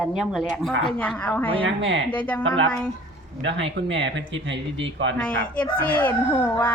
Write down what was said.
นยามมื้อแลง บ่เป็นหยังเอาให้ บ่หยังแม่ เดี๋ยวจังมาใหม่ เดี๋ยวให้คุณแม่เพิ่นคิดให้ดีๆก่อน ให้ นะครับ FC เห็นหูว่า